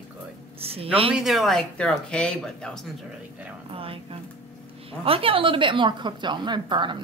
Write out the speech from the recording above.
Good. See? Normally they're okay, but those ones are really good. I like them. I like them a little bit more cooked though. I'm gonna burn them.